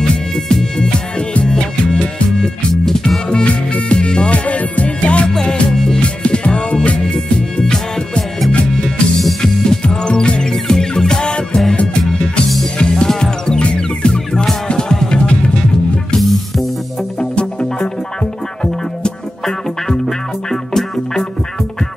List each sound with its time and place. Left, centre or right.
0.0 s music: left
2.7 s music: centre; by 5.3 s left
5.3 s music: centre
12.0 s music: centre
12.9 s music: centre
16.2 s music: centre
17.2 s music: left